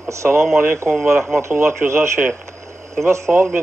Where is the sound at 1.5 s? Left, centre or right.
Right.